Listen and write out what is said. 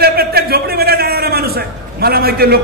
प्रत्येक झोपडीमध्ये जाणारा माणूस आहे. मला माहिती आहे लोक.